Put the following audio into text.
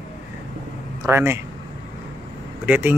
Keren nih. Gede tinggi.